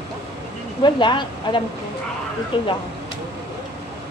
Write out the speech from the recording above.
Wala. Alam ko. Ito lang.